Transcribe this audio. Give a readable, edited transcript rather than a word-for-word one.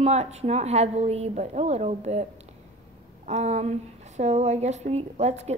Much, not heavily, but a little bit. So I guess let's get